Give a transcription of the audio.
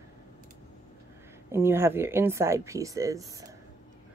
And you have your inside pieces.